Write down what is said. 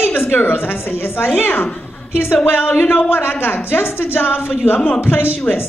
Davis girls. I said, yes, I am. He said, well, you know what? I got just a job for you. I'm going to place you at